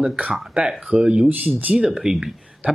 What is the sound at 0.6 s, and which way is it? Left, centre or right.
Speech, right.